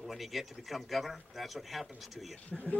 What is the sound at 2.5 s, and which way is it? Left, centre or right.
Speech, left.